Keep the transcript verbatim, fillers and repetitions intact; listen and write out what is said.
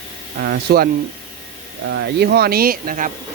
อ่าส่วน เอ่อยี่ห้อนี้นะครับ